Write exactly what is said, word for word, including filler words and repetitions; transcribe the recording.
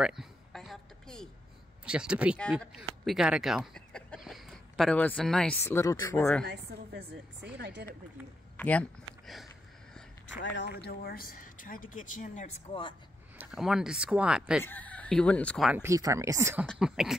Right. I have to pee. Just to pee. We, Gotta pee. we gotta go. But it was a nice little It was a tour. nice little visit. See, and I did it with you. Yep. Tried all the doors. Tried to get you in there to squat. I wanted to squat, but you wouldn't squat and pee for me, so I'm like,